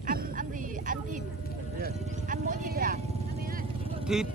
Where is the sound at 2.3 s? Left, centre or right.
Centre.